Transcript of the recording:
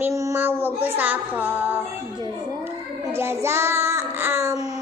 Mimma wa ghassaqa. Jaza'an.